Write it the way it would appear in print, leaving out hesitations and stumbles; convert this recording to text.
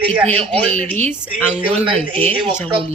इथे एक लेडीज आंघोळ घालते तिच्या मुलीला.